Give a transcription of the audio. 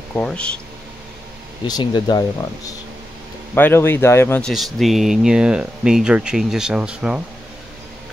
Course, using the diamonds. By the way, diamonds is the new major changes as well.